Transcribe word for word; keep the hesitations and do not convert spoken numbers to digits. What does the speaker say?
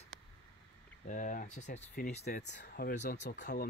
Uh, I just have to finish that horizontal column.